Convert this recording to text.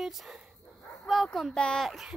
Welcome back.